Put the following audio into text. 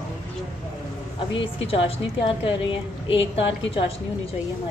अब ये इसकी चाशनी तैयार कर रहे हैं। एक तार की चाशनी होनी चाहिए हमारी।